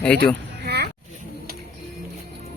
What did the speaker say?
এইটো।